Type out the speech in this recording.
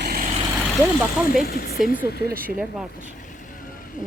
Gelin bakalım, belki semizotu öyle şeyler vardır.